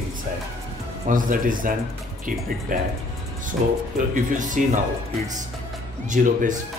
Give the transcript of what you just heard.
Inside. Once that is done, keep it back. So if you see now, it's zero base.